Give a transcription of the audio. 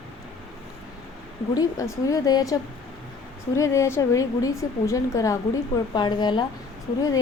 सूर्योदयाच्या वेळी गुढीचे पूजन करा. गुढीपाडव्याला सूर्योदय.